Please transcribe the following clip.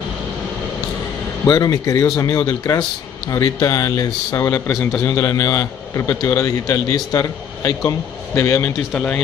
Bueno, mis queridos amigos del CRAS, ahorita les hago la presentación de la nueva repetidora digital D-Star ICOM, debidamente instalada en